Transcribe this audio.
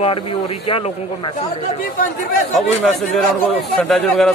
बाढ़ भी हो रही, क्या लोगों को मैसेज दे रहे हो? अब कोई मैसेज दे रहे हैं उनको सैनिटाइजर वगैरह।